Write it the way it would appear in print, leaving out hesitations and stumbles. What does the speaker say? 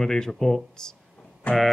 Of these reports.